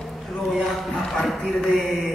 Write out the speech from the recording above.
Luego ya a partir de